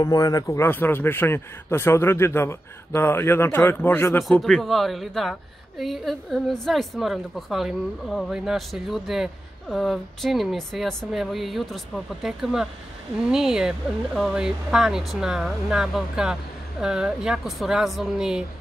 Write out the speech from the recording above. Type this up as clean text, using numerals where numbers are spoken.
Moje neko glasno razmišljanje da se odredi da jedan čovjek može da kupi. Mi smo se dogovorili, da. I zaista moram da pohvalim naše ljude. Čini mi se, ja sam evo i jutros po apotekama, nije panična nabavka, jako su razumni.